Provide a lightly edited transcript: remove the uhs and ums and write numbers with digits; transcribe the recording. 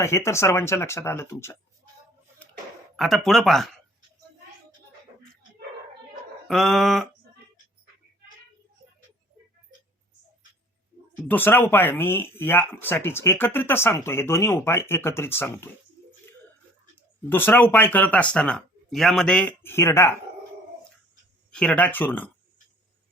हे तर सर्वांच्या लक्षात आलं तुमच्या. आता पुढं पहा, दुसरा उपाय मी यासाठीच एकत्रितच सांगतोय, हे दोन्ही उपाय एकत्रित सांगतोय. दुसरा उपाय करत असताना यामध्ये हिरडा चूर्ण.